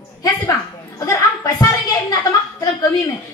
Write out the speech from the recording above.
ᱦᱮᱸ ᱥᱮ ᱵᱟᱝ? ᱟᱜᱟᱨ ᱟᱢ ᱯᱚᱭᱥᱟ ᱨᱮᱸᱜᱮᱡ ᱢᱮᱱᱟᱜ ᱛᱟᱢᱟ, ᱛᱟᱦᱞᱮ ᱠᱟᱹᱢᱤ ᱢᱮ।